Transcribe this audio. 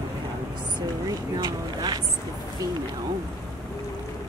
So right now that's the female.